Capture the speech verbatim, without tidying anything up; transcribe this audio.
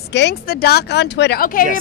Skanks the Doc on Twitter. Okay, Yes.